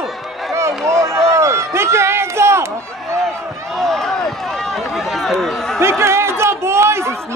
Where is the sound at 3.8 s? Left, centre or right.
Centre.